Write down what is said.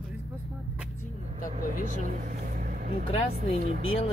Посмотри, такой, видишь, он не красный, не белый.